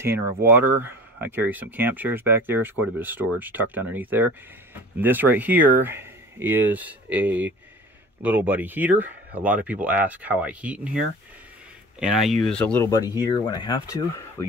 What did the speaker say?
Container of water. I carry some camp chairs back there. There's quite a bit of storage tucked underneath there. And this right here is a Little Buddy heater. A lot of people ask how I heat in here, and I use a Little Buddy heater when I have to. We